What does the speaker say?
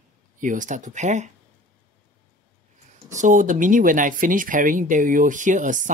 It will start to pair. So the minute when I finish pairing, there you'll hear a sound.